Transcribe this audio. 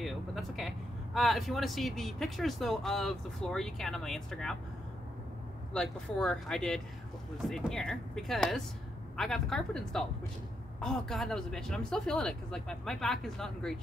But that's okay. If you want to see the pictures, though, of the floor, you can on my Instagram. Like before I did what was in here, because I got the carpet installed, which, oh god, that was a bitch. And I'm still feeling it, because like my back is not in great